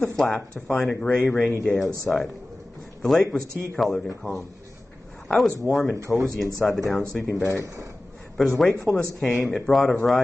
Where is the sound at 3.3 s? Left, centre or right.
Centre.